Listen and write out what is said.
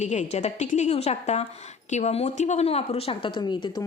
घ्यायची. आता टिकली घेऊ शकता किंवा मोती पण वापरू शकता तुम्ही, ते.